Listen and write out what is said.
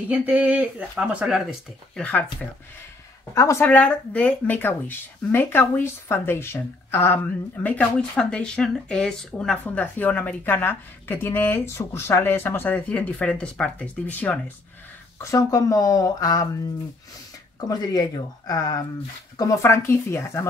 Siguiente, vamos a hablar de este, el Heartfelt. Vamos a hablar de Make-A-Wish. Make-A-Wish Foundation. Make-A-Wish Foundation es una fundación americana que tiene sucursales, vamos a decir, en diferentes partes, divisiones. Son como, ¿cómo os diría yo? Como franquicias, vamos.